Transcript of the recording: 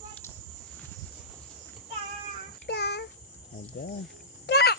Ada.